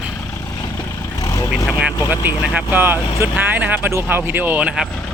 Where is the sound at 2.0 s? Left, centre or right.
Right.